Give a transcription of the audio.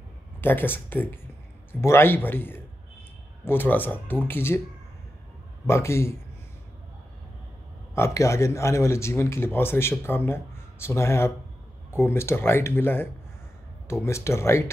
क्या कह सकते हैं कि बुराई भरी है, वो थोड़ा सा दूर कीजिए। बाकी आपके आगे आने वाले जीवन के लिए बहुत सारी शुभकामनाएं। सुना है आपको मिस्टर राइट मिला है, तो मिस्टर राइट।